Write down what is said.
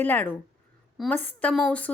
लाडू मस्त मऊसूद.